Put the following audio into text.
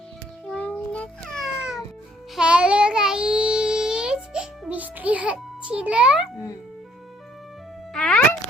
Hello guys, বৃষ্টি হচ্ছিল আর।